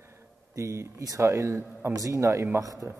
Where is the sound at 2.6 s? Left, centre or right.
Right.